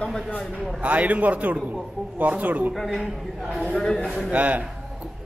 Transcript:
അതിലും കുറച്ച് കൊടുക്കും, കുറച്ച് കൊടുക്കും.